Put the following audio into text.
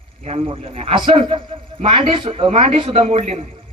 ध्यान मोडलं नाही. असं मांडी सुद्धा मोडली नाही.